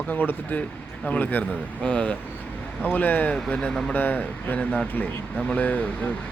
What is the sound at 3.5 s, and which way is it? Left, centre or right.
Speech, centre.